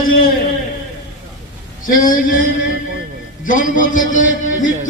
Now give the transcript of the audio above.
সে যে জন্ম থেকে মৃত্যু।